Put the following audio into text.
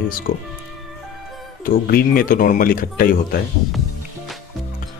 इसको। तो ग्रीन में तो नॉर्मली खट्टा ही होता है।